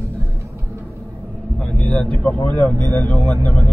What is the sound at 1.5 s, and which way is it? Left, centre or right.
Speech, left.